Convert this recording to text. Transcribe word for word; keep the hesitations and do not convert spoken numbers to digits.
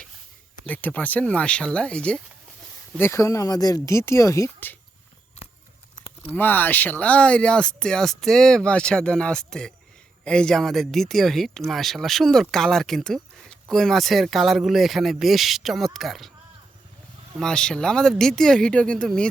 দেখতে পাচ্ছেন মাশাল্লাহ। এই যে দেখুন আমাদের দ্বিতীয় হিট, মাশাল্লাহ। এই আস্তে আস্তে বাছাদন আস্তে। এই যে আমাদের দ্বিতীয় হিট, মাশাল্লাহ সুন্দর কালার কিন্তু, কই মাছের কালারগুলো এখানে বেশ চমৎকার মাশাল্লাহ। আমাদের দ্বিতীয় হিটও কিন্তু মিস।